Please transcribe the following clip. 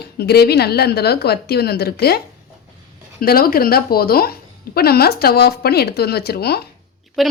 Gravy நல்லா அந்த அளவுக்கு வத்தி வந்து வந்திருக்கு. இந்த அளவுக்கு இருந்தால் போதும். இப்போ நம்ம ஸ்டவ் ஆஃப் பண்ணி எடுத்து வந்து வச்சுருவோம். இப்போ.